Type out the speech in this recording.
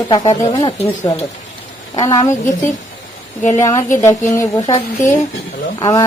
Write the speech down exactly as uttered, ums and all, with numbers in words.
টাকা দেবে না, তুমি চলো। এখন আমি গেছি, গেলে আমাকে ডেকে নিয়ে বসার দিয়ে আমার।